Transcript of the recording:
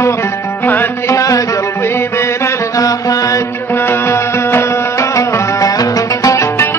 هات يا قلبي من الآهات.